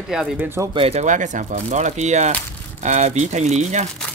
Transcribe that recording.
Tiếp theo thì bên shop về cho các bác cái sản phẩm đó là cái ví thanh lý nhá.